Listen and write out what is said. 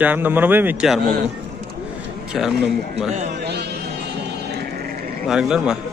2,5dan mana bu ham 2,5 bo'ldimi? 2,5dan bo'libdi mana. Nargilarmi?